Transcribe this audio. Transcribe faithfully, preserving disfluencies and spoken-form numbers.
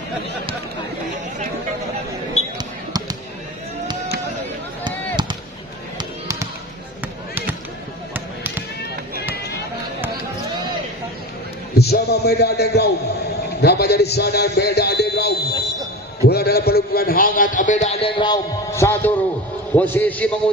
Bersama Meda Dengraum, nampaknya di sana Meda Dengraum. Bola dalam pelukan hangat Meda Dengraum. Satu posisi menguasai.